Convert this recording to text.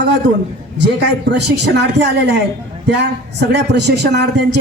भागातून जे काही प्रशिक्षणार्थी आलेले आहेत, त्या सगळ्या प्रशिक्षणार्थ्यांचे.